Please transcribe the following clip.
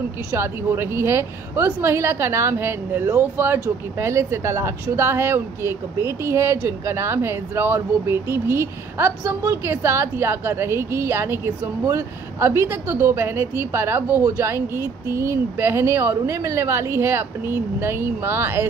उनकी शादी हो रही है। उस महिला का नाम है निलोफर, जो कि पहले से तलाकशुदा है। उनकी एक बेटी है जिनका नाम है इजरा, और वो बेटी भी अब सुंबुल के साथ ही आकर रहेगी। यानी कि सुंबुल अभी तक तो दो बहनें थी, पर अब वो हो जाएंगी तीन बहनें और उन्हें मिलने वाली है अपनी नई माँ।